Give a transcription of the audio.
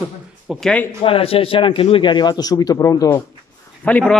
Ok, guarda, c'era anche lui che è arrivato subito pronto. Falli provare.